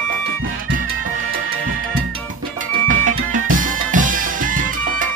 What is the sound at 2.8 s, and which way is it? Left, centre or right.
Music, right.